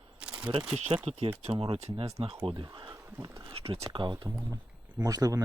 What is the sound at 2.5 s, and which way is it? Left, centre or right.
Speech, right.